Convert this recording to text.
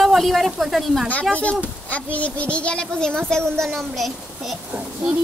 Bolívares por este animal. ¿Qué hacemos? A Piripiri ya le pusimos segundo nombre.